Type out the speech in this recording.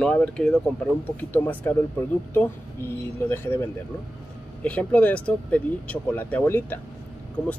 No haber querido comprar un poquito más caro el producto y lo dejé de vender, ¿no? Ejemplo de esto, pedí chocolate abuelita. Como